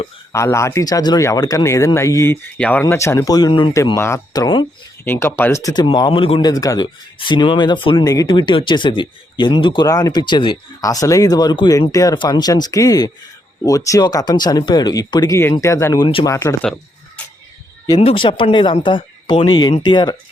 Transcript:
ఆ లాఠీ చార్జ్లో ఎవరికన్నా ఏదన్నా అయ్యి ఎవరన్నా చనిపోయి ఉండుంటే మాత్రం ఇంకా పరిస్థితి మామూలుగా ఉండేది కాదు. సినిమా మీద ఫుల్ నెగిటివిటీ వచ్చేసేది, ఎందుకురా అనిపించేది. అసలే ఇది వరకు ఎన్టీఆర్ ఫంక్షన్స్కి వచ్చి ఒక అతను చనిపోయాడు, ఇప్పటికీ ఎన్టీఆర్ దాని గురించి మాట్లాడతారు. ఎందుకు చెప్పండి ఇదంతా? పోనీ ఎన్టీఆర్.